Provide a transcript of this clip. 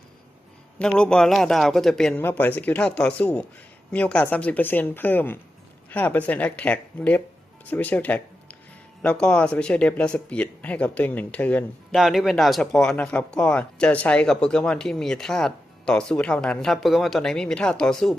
นักรบออร่าดาวก็จะเป็นเมื่อปล่อยสกิลธาตุต่อสู้ มีโอกาส 30%เพิ่ม 5% Attack Def Special Attack แล้วก็ Special Def และ Speed ให้กับตัวเอง1 turn ดาวนี้เป็นดาวเฉพาะนะครับ ก็จะใช้กับโปเกมอนที่มีธาตุต่อสู้เท่านั้น ถ้าโปเกมอนตัวไหนไม่มีธาตุต่อสู้